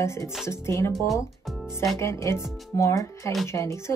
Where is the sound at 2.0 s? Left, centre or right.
Left.